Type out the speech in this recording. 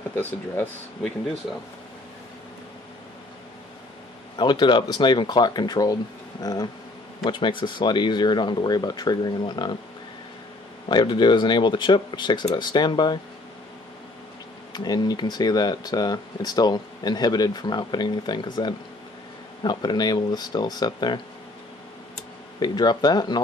At this address, we can do so. I looked it up. It's not even clock controlled, which makes this a lot easier. You don't have to worry about triggering and whatnot. All you have to do is enable the chip, which takes it out of standby. And you can see that it's still inhibited from outputting anything because that output enable is still set there. But you drop that, and all